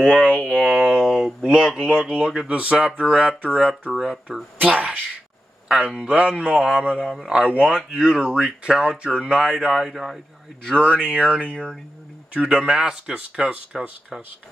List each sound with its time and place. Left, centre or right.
0.0 s speech: centre
3.9 s speech: centre
4.6 s speech: right; by 10.1 s centre
10.8 s speech: right
11.4 s speech: centre
12.4 s speech: centre